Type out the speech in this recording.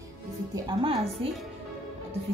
Dufite amazi, dufite.